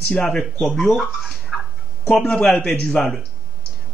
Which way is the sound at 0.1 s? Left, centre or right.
Centre.